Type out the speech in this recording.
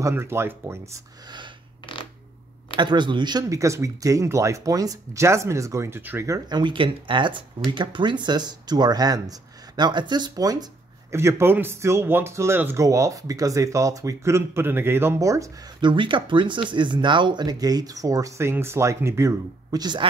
200 life points. At resolution, because we gained life points, Jasmine is going to trigger and we can add Rikka Princess to our hand. Now at this point, if the opponent still wanted to let us go off because they thought we couldn't put a negate on board, the Rikka Princess is now a negate for things like Nibiru, which is